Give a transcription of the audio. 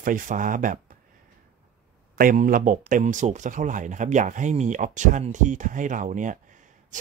ไฟฟ้าแบบ เต็มระบบเต็มสูบสักเท่าไหร่นะครับ อยากให้มี option ที่ให้เราเนี่ย